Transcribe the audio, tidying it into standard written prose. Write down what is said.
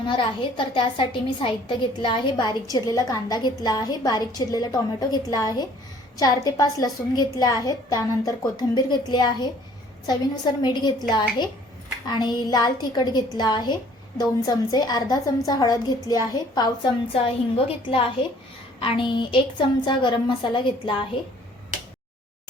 आहे. तर त्यासाठी मी साहित्य घेतलं आहे. बारीक चिरलेला कांदा घेतला आहे, बारीक चिरलेला टोमॅटो घेतला आहे, 4 ते 5 लसूण घेतले आहेत, त्यानंतर कोथिंबीर घेतली आहे, चवीनुसार मीठ घेतलं आहे आणि लाल तिखट घेतलं आहे 2 चमचे, अर्धा चमचा हळद घेतली आहे, पाव चमचा हिंग घेतला आहे आणि 1 चमचा गरम मसाला घेतला आहे.